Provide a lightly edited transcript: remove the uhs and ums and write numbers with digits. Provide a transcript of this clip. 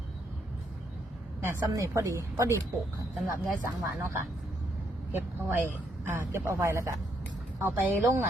เนี่ยส่ำนี้พอดี พอดีปลูกค่ะ สำหรับยายสังว่าเนาะค่ะ เก็บเอาไว้แล้วก็เอาไปลง